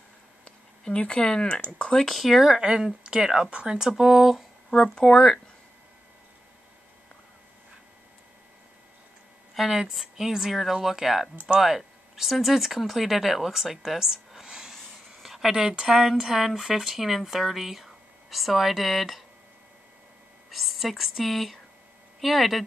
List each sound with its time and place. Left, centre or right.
0.5 s speech: left
2.0 s speech: centre
2.4 s speech: centre
3.9 s speech: centre
4.6 s speech: centre
9.6 s a woman's voice: centre
20.5 s speech: centre